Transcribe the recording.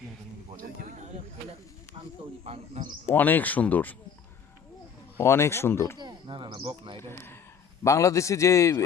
অনেক সুন্দর, অনেক সুন্দর। বাংলাদেশে যে